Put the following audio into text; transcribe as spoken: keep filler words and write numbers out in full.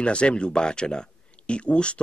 Na zemlju bačena i usto.